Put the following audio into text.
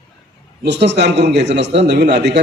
नुसतंच काम करून घ्यायचं नसतं, नवीन अधिकारी.